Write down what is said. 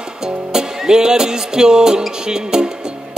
Melody's pure and true.